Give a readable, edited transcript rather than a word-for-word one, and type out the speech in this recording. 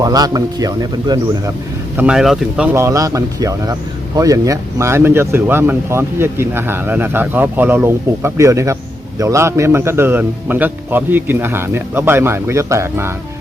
พอรากมันเขียวเนี่ยเพื่อนๆดูนะครับทำไมเราถึงต้องรอรากมันเขียวนะครับ เพราะอย่างเงี้ยไม้มันจะสื่อว่ามันพร้อมที่จะกินอาหารแล้วนะครับเพราะพอเราลงปลูกแป๊บเดียวเนี่ยครับเดี๋ยวรากเนี้ยมันก็เดินมันก็พร้อมที่จะกินอาหารเนี่ยแล้วใบใหม่มันก็จะแตกมา